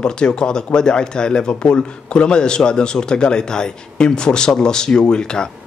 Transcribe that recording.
Bartay kooxda kubadda cagta ee Liverpool kulamada soo aadan suurtagal ay tahay in fursad la siiyo wiilka.